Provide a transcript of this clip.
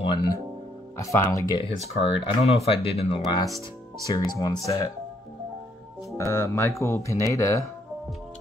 One, I finally get his card. I don't know if I did in the last Series 1 set. Michael Pineda.